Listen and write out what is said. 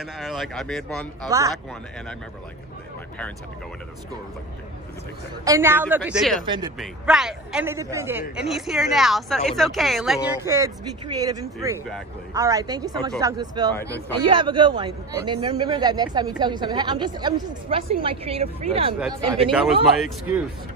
And I made one, a black one, and I remember like my parents had to go into the school. It was a big thing. And now look at you. They defended me. Right, and they defended, and he's here now, so it's okay. Let your kids be creative and free. Exactly. All right, thank you so much for talking to us, Phil. All right, nice and you have a good one. And then remember that next time he tells you something, I'm just expressing my creative freedom. I think that was my excuse.